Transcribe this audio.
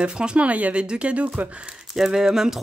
Franchement, là, il y avait deux cadeaux, quoi. Il y avait même trois.